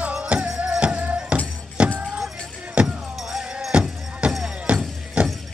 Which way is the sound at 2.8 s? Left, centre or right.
Right.